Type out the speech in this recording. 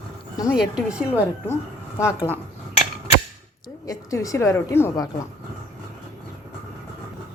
நம்ம 8 விசில் வரட்டும் பார்க்கலாம். 8 விசில் வர விட்டி நம்ம பார்க்கலாம்.